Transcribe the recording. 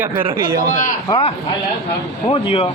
હા, હું જ્યો.